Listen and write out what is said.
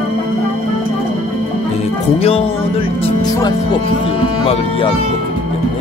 예, 공연을 집중할 수가 없었어요. 음악을 이해할 수가 없었기 때문에.